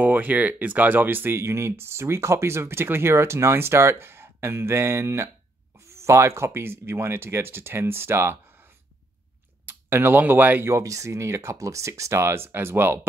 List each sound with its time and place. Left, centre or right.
0.0 s speech: right
9.7 s speech: right
10.7 s speech: right